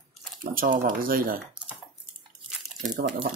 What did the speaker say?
Bạn cho vào cái dây này thì các bạn đã vặn.